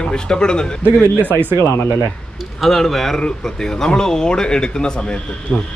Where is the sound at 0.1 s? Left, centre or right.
Left.